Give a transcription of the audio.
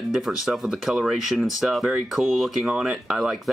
Different stuff with the coloration and stuff. Very cool looking on it. I like